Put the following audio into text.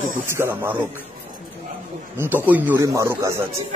Ekotikala Maroc, moto akoignore Maroc aza te.